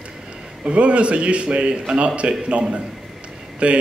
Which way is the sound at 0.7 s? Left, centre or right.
Right.